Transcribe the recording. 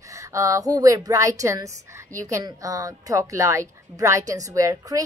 Who were Britons? You can talk like Britons were